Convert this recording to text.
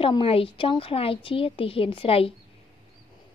ស្រមៃចង់ក្លាយជាទាហានស្រី។